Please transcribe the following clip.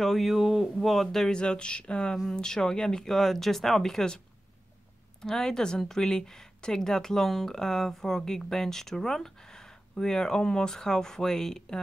Show you what the results show again just now, because it doesn't really take that long for Geekbench to run. We are almost halfway.